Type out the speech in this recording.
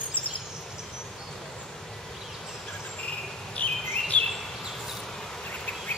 (no speech)